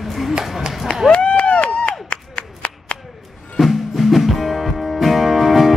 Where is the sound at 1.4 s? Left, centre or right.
Left.